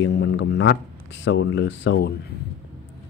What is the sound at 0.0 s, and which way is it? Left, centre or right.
Speech, left.